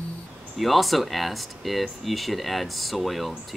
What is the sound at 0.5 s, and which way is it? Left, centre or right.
Speech, centre.